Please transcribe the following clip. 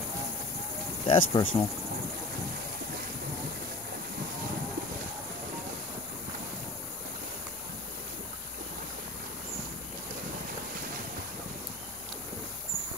That's personal.